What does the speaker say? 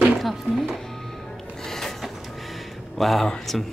Wow, some